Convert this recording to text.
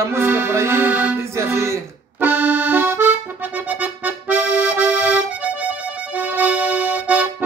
La música por ahí dice así.